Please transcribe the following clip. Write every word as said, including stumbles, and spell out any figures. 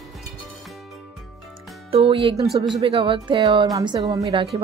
तो ये एकदम सुबह सुबह का वक्त है और मामी सा को मम्मी राखी।